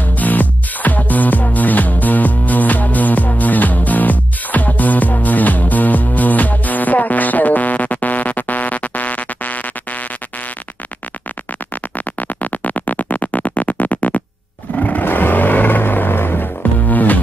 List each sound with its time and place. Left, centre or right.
0.0 s music: left
12.2 s music: left
14.8 s vehicle: left
16.9 s music: left